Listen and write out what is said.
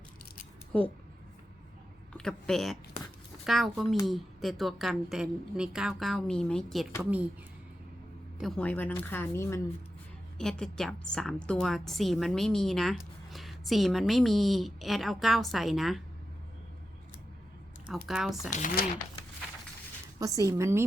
6กับ8 9ก็มีแต่ตัวกันแต่ใน9 9มีไหม7ก็มี แต่หวยวันอังคารนี่มัน แอดจะจับ3ตัว4มันไม่มีนะ4มันไม่มีแอดเอา9ใส่นะ เอา9ใส่ให้ เพราะ4มันไม่